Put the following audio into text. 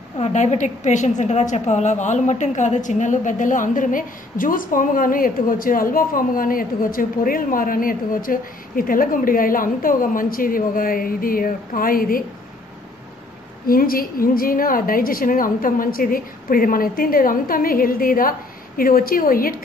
Diabetic patients ఉంటుందా చెప్పాలా, వాళ్ళు మట్టం కాదు, చిన్నలు పెద్దలు అందరమే జ్యూస్ ఫామ్గాను ఎత్తుకోవచ్చు, హల్వా ఫామ్గాను ఎత్తుకోవచ్చు, పొరియలు మారాను ఎత్తుకోవచ్చు. ఈ తెల్ల గుమ్మడికాయలు అంత ఒక మంచిది ఒక ఇది కాయ. ఇది ఇంజిన డైజెషన్ అంత మంచిది. ఇప్పుడు ఇది మనం ఎత్తిండేది అంతా హెల్తీదా. ఇది వచ్చి ఓ.